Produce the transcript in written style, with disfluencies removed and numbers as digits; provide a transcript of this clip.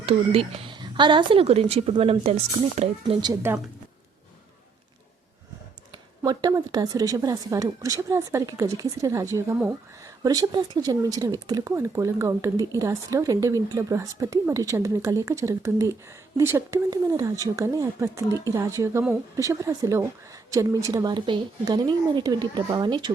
ఉంది. ఆ రాశుల గురించి ఇప్పుడు మనం తెలుసుకునే ప్రయత్నం చేద్దాం. మొట్టమొదటి రాశి వృషభ రాశి వారు. వృషభ రాశి వారికి గజకేసరి రాజయోగము వృషభ రాశిలో జన్మించిన వ్యక్తులకు అనుకూలంగా ఉంటుంది. ఈ రాశిలో రెండవ ఇంట్లో బృహస్పతి మరియు చంద్రుని కలయిక జరుగుతుంది. ఇది శక్తివంతమైన రాజయోగాన్ని ఏర్పరుస్తుంది. ఈ రాజయోగము వృషభ రాశిలో జన్మించిన వారిపై గణనీయమైనటువంటి ప్రభావాన్ని